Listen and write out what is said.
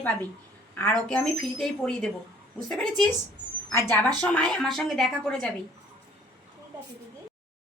পাবি, আর ওকে আমি ফ্রিতেই পড়িয়ে দেবো, বুঝতে পেরেছিস? আর যাবার সময় আমার সঙ্গে দেখা করে যাবি। ঠিক আছে দিদি।